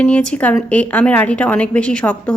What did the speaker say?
নিয়েছি, কারণ এই আমের আটিটা অনেক বেশি শক্ত।